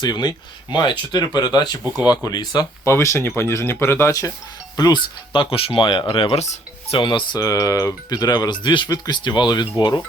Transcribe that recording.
Має 4 передачі, бокова коліса, повишені, поніжені передачі. Плюс також має реверс. Це у нас під реверс дві швидкості валовідбору.